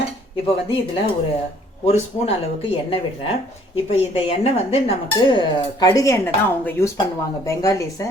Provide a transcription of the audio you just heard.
இப்போ வந்து இதில் ஒரு ஸ்பூன் அளவுக்கு எண்ணெய் விடுறேன். இப்போ இந்த எண்ணெய் வந்து நமக்கு கடுகு எண்ணெய் தான் அவங்க யூஸ் பண்ணுவாங்க பெங்காலிஸை.